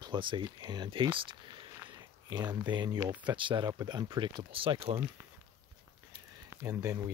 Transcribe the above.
+8 and haste. And then you'll fetch that up with Unpredictable Cyclone. And then we